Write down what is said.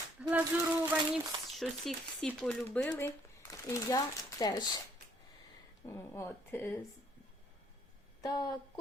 Глазуровані, щось їх всі полюбили, і я теж. От. Так.